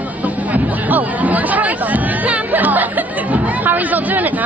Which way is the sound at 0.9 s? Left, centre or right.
Right.